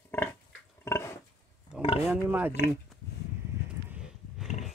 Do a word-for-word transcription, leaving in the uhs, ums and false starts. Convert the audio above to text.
Estão bem animadinhos.